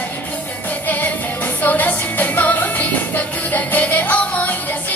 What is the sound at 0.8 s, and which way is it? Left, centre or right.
Music, left.